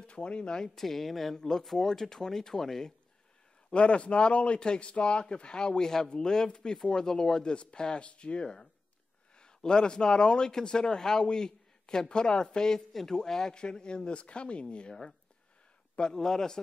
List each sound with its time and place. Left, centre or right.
0.0 s speech: left
0.7 s speech: centre
3.7 s speech: left
16.0 s speech: centre